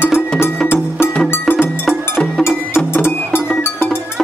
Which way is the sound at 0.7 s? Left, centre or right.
Left.